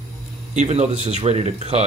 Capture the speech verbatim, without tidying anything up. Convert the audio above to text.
Even though this is ready to cut,